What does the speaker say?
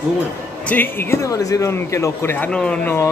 Muy bueno. Sí, ¿y qué te parecieron que los coreanos no